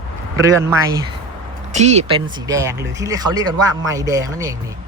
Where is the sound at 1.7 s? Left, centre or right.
Right.